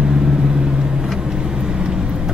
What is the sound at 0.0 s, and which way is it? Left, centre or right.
Vehicle, centre.